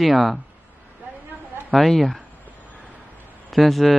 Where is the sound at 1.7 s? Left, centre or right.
Centre.